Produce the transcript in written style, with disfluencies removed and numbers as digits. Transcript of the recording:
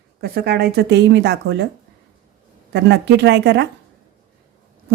कसं काढायचं तेही मी दाखवलं. तर नक्की ट्राय करा.